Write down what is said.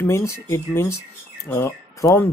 It means from